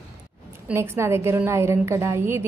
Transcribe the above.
Next నా దగ్గర ఉన్న ఐరన్ కడాయి.